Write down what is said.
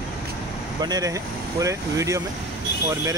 बने रहें पूरे वीडियो में और मेरे।